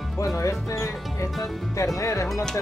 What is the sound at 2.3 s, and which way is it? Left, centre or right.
Speech, centre.